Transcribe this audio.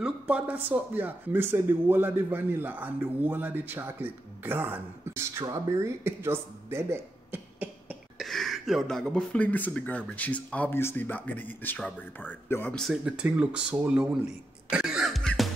Look pon that something yeah. Me said the whole of the vanilla and the whole of the chocolate gone. Strawberry just dead it. Yo, dog, I'm gonna fling this in the garbage. She's obviously not gonna eat the strawberry part. Yo, I'm saying the thing looks so lonely.